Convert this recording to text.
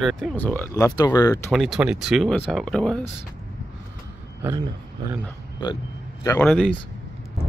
I think it was a leftover 2022. Is that what it was? I don't know. But got one of these.